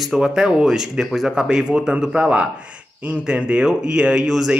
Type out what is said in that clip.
Estou até hoje, que depois eu acabei voltando para lá. Entendeu? E aí usei